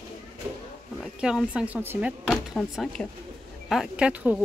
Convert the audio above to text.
Voilà, 45 cm par 35 à 4 €.